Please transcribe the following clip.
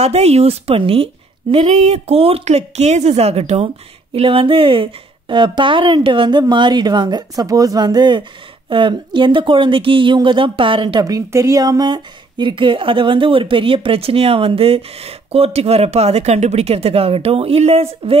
அதை யூஸ் பண்ணி நிறைய கோர்ட்டில் கேசஸ் ஆகட்டும், இல்லை வந்து பேரண்ட்டு வந்து மாறிடுவாங்க. சப்போஸ் வந்து எந்த குழந்தைக்கு இவங்க தான் பேரண்ட் அப்படின்னு தெரியாமல் இருக்குது, அதை வந்து ஒரு பெரிய பிரச்சனையாக வந்து கோர்ட்டுக்கு வரப்போ அதை கண்டுபிடிக்கிறதுக்காகட்டும், இல்லை.